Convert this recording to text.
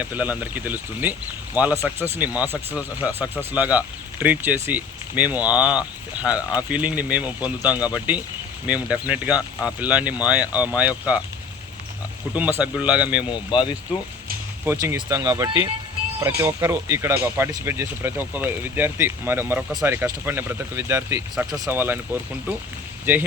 పిల్లలందరికీ తెలుస్తుంది. వాళ్ళ సక్సెస్ని మా సక్సెస్ లాగా ట్రీట్ చేసి మేము ఆ ఫీలింగ్ని మేము పొందుతాం. కాబట్టి మేము డెఫినెట్గా ఆ పిల్లాన్ని మా యొక్క కుటుంబ సభ్యుల్లాగా మేము భావిస్తూ కోచింగ్ ఇస్తాం. కాబట్టి ప్రతి ఒక్కరూ ఇక్కడ పార్టిసిపేట్ చేసే ప్రతి ఒక్క విద్యార్థి, మరొకసారి కష్టపడిన ప్రతి ఒక్క విద్యార్థి సక్సెస్ అవ్వాలని కోరుకుంటూ జై హింద్.